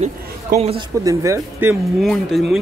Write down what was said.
Como vocês podem ver, tem muitas, muitas.